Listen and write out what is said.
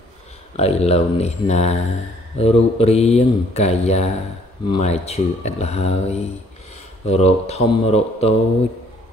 ឥឡូវនេះណារូបរាងកាយាម៉ែឈឺឥតលហើយ រោគធំរោគតូច។